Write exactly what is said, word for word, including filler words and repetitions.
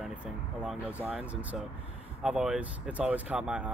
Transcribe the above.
Anything along those lines. And so I've always, it's always caught my eye.